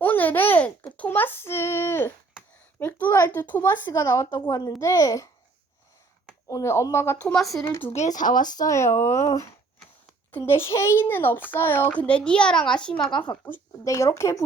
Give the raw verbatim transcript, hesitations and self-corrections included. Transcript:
오늘은 그 토마스, 맥도날드 토마스가 나왔다고 하는데 오늘 엄마가 토마스를 두 개 사왔어요. 근데 셰인은 없어요. 근데 니아랑 아시마가 갖고 싶은데 이렇게.